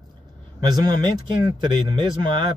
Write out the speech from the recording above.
Mas no momento que entrei no mesmo ar,